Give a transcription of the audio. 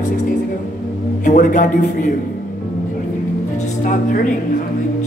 6 days ago. And what did God do for you? It just stopped hurting.